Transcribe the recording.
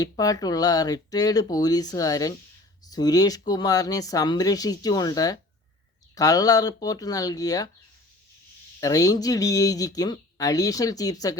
ഹരിപ്പാട്ടുള്ള retired പോലീസുകാരൻ സുരേഷ് കുമാറിനെ സംരക്ഷിച്ചുകൊണ്ട് കള്ള റിപ്പോർട്ട് നൽകിയ റേഞ്ച് DIGക്കും അഡീഷണൽ ചീഫ്.